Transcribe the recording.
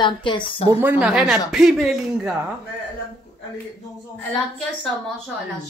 Bomoni ma reine apimeli nga. Elle encaisse en mangeant, elle a.